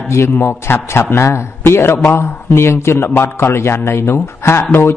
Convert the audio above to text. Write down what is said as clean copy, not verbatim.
យាងមកឆាប់ឆាប់ណា។ ពាក្យរបស់នាងជនបទកល្យាណីនោះហាក់ដូច